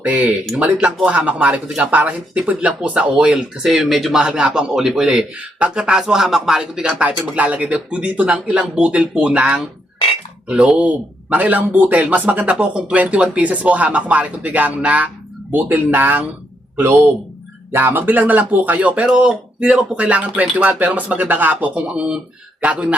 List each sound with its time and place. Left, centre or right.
0.0 s speech: right
3.2 s speech: centre
7.3 s speech: right
10.8 s speech: right
17.7 s speech: right
21.8 s speech: right